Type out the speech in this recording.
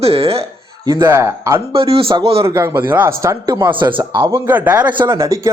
இந்த அன்பறிவு சகோதரர் இருக்காங்க பார்த்தீங்களா, ஸ்டண்ட் மாஸ்டர்ஸ், அவங்க டைரக்ஷனில் நடிக்கிற.